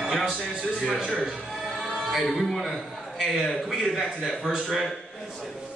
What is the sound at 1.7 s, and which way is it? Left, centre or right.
Choir, centre.